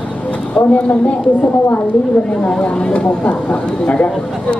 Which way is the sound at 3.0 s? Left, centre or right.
Left.